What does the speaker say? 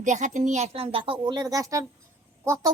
দেখাতে নিয়ে আসলাম। দেখো ওলের গাছটার কত।